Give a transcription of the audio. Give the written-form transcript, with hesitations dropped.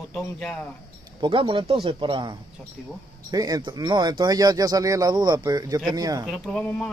Botón ya. Pongámoslo entonces para... Se activó. Sí, no, entonces ya salí de la duda, pero yo tenía... ¿Por qué no probamos más?